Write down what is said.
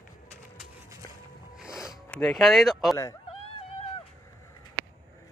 देखा नहीं तो।